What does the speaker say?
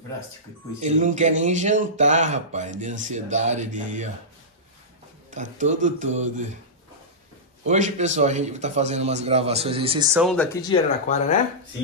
Ele não quer nem jantar, rapaz, de ansiedade de ir, ó. Tá todo. Hoje, pessoal, a gente tá fazendo umas gravações aí. Vocês são daqui de Araraquara, né? Sim.